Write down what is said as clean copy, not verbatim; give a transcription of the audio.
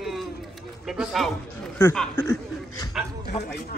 Mepɛ saa o. Ah.